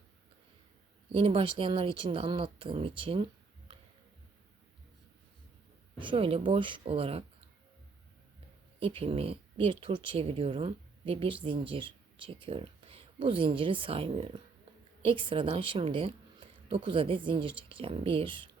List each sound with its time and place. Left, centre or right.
1.1 s speech: right
6.0 s speech: right
8.8 s a woman's voice: right